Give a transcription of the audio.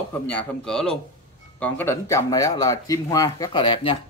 Thơm nhà thơm cửa luôn. Còn cái đỉnh trầm này á, là chim hoa rất là đẹp nha.